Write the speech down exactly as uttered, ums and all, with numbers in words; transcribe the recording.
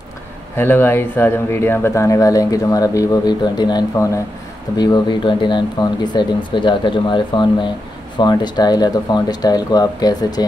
Hello guys, आज हम video में बताने वाले हैं कि जो हमारा Vivo V twenty nine phone है, तो Vivo V twenty nine phone की सेटिंग्स पे जाकर जो हमारे फ़ोन में फ़ॉन्ट स्टाइल है, तो फ़ॉन्ट स्टाइल को आप कैसे चेंज।